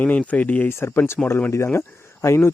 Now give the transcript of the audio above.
995 DI Sarpanch model வண்டி தாங்க.